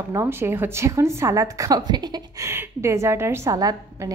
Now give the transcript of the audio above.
শবনম, সে হচ্ছে এখন সালাদ খাবে, ডেজার্ট আর সালাদ। মানে।